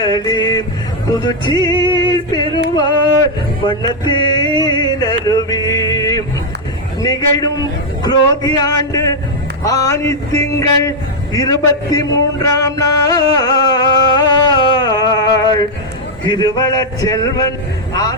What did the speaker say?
புதுச்சீர் பெருவாள் வண்ணத்தேனருவி. நிகழும் குரோதி ஆண்டு ஆனி திங்கள் 23ஆம் நாள் திருவளர் செல்வன்.